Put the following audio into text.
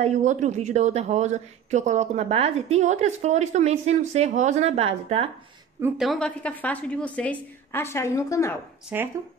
Aí o outro vídeo da outra rosa que eu coloco na base, tem outras flores também sem não ser rosa na base, tá? Então vai ficar fácil de vocês acharem no canal, certo?